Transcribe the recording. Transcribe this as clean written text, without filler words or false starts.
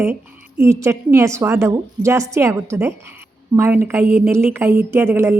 ಈ ಚಟ್ನಿಯ ಸ್ವಾದವು ಜಾಸ್ತಿ ಆಗುತ್ತದೆ. ಮಾವಿನಕಾಯಿ, ನೆಲ್ಲಿಕಾಯಿ ಇತ್ಯಾದಿಗಳೆಲ್ಲ.